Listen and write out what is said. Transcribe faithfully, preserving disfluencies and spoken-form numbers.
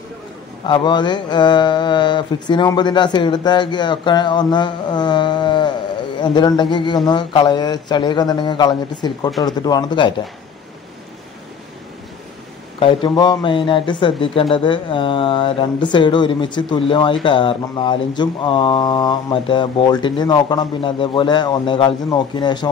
അപ്പോൾ അത് ഫിക്സ് ചെയ്യുന്നതിന് മുമ്പ് ഇതിന്റെ ആ സൈഡത്തെ ഒക്കെ ഒന്ന് എന്തെങ്കിലും ഉണ്ടെങ്കിൽ ഒന്ന് കളയ, ചളിയൊക്കെ എന്തെങ്കിലും കളഞ്ഞിട്ട് സിൽക്കോട്ട് എടുത്തിട്ട് വേണം ഇത് കയറ്റാൻ. കയറ്റുമ്പോൾ മെയിനായിട്ട് ശ്രദ്ധിക്കേണ്ടത് രണ്ട് സൈഡും ഒരുമിച്ച് തുല്യമായി കയറണം. നാലിഞ്ചും മറ്റേ ബോൾട്ടിന്റെയും നോക്കണം, പിന്നെ അതേപോലെ ഒന്നേകാലിഞ്ചും നോക്കിയതിന് ശേഷം.